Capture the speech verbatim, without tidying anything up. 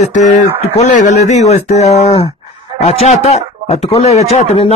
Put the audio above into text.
Este, tu colega le digo, este, a, a Chata, a tu colega Chata.